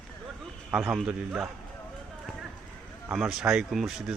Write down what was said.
আলহামদুলিল্লাহ, আমার শাইখ মুর্শিদের।